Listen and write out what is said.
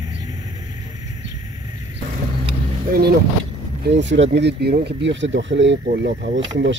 اینو به این صورت می‌دید بیرون که بیفته داخل این قلاب. حواستون باشه.